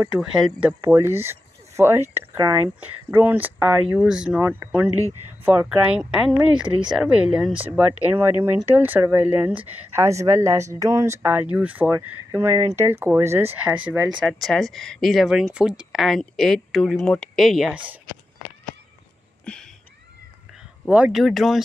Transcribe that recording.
To help the police fight crime. Drones are used not only for crime and military surveillance, but environmental surveillance as well as drones are used for humanitarian causes as well, such as delivering food and aid to remote areas. What do drones